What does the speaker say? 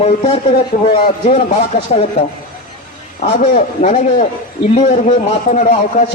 ವಿದ್ಯಾರ್ಥಿಗಳ ಜೀವನ ಬಹಳ ಕಷ್ಟ ಆಗುತ್ತೆ. ಹಾಗೂ ನನಗೆ ಇಲ್ಲಿವರೆಗೂ ಮಾತನಾಡುವ ಅವಕಾಶ.